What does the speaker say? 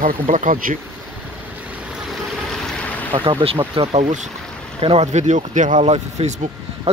لكم بلا 4G هكا باش ما تطولش. كاين واحد فيديو كديرها live في الفيسبوك.